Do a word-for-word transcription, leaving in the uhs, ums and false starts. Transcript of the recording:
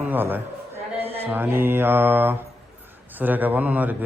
झालाय आणि अं, सूर्या काय बनवणार आहे.